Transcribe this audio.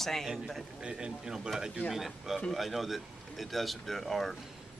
Saying, but And, you know, but I do mean it. I know that it doesn't, there are.